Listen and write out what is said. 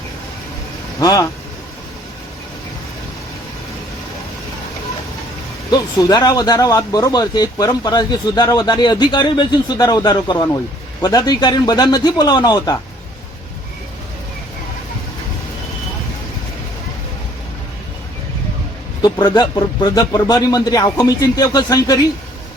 હા, તો સુધારા વધારા વાત બરોબર છે, એક પરંપરા છે કે સુધારા વધારે અધિકારીઓ બેસીને સુધારા વધારો કરવાનો હોય, પદાધિકારીને બધા નથી બોલાવવાના હોતા. તો પ્રભારી મંત્રી આંખો મીચીને તે વખત સહી કરી.